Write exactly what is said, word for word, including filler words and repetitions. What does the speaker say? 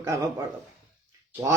కనపడదు.